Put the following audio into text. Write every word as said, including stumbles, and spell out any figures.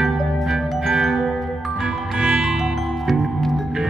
(no speech)